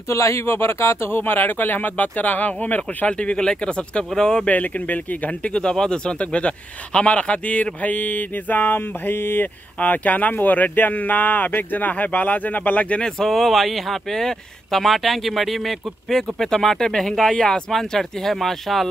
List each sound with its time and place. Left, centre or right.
0.1 s speech: left
3.1 s speech: left
4.5 s speech: left
9.8 s speech: left
13.0 s speech: centre
16.2 s speech: centre